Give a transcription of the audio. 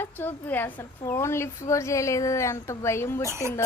చూపి అసలు phone lift కూడా చేయలేదు, ఎంత భయం పుట్టిందో.